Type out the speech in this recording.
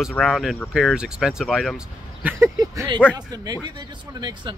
Around and repairs expensive items. Hey, Justin, maybe they just want to make some